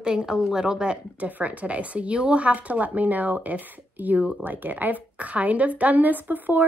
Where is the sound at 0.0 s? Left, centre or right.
Centre.